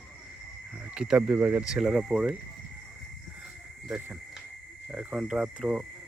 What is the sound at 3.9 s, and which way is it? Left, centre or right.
Speech, right.